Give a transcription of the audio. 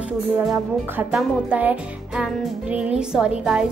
Shoot लिया था वो ख़त्म होता है। I am really sorry guys.